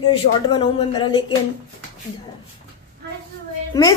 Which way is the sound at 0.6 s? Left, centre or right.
Centre.